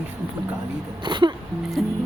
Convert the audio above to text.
শুধু গালি দেয়।